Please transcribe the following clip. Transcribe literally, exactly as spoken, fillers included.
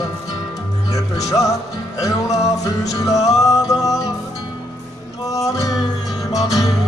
E pesciat è una fusilata. Mami, mami.